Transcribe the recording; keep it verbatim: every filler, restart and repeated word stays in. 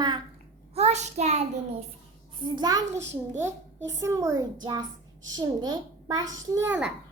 Hoş geldiniz. Sizlerle şimdi resim boyayacağız. Şimdi başlayalım.